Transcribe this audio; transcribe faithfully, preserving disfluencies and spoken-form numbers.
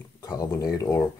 carbonate or